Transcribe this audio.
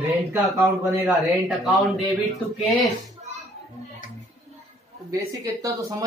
Rent का account बनेगा, rent account debit to cash. Basic इतना तो समझ।